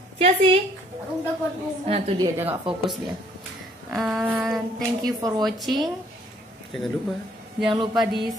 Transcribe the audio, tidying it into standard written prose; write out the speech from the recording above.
Chelsea. Nah, tuh dia nggak fokus dia. Thank you for watching. Jangan lupa. Jangan lupa di